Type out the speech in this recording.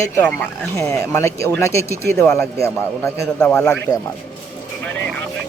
তো হ্যাঁ, মানে ওনাকে কি কি দেওয়া লাগবে আমার? ওনাকে তো দেওয়া লাগবে আমার। মানে।